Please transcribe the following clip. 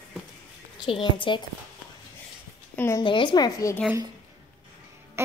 Gigantic. And then there's Murphy again.